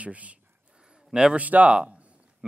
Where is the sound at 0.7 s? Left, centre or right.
Centre.